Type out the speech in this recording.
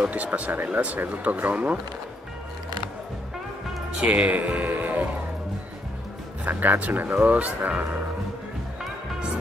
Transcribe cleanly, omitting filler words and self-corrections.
Της πασαρέλας, εδώ το δρόμο, και θα κάτσουν εδώ στα